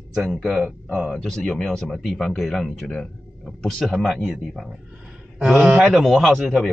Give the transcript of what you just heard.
整个就是有没有什么地方可以让你觉得不是很满意的地方？轮胎的磨耗是特别。